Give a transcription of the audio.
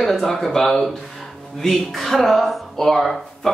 Gonna talk about the kara or